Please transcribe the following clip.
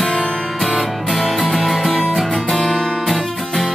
(no speech)